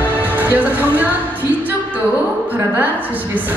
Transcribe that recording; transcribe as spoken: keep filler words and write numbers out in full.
이어서 정면 뒤쪽도 바라봐 주시겠습니다.